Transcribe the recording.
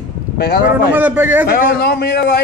Pegado Pero no me despegue eso. Pero no, míralo ahí.